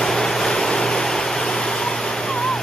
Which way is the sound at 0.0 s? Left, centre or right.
Centre.